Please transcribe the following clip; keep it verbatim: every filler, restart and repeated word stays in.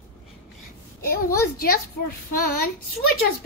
It was just for fun. Switch us.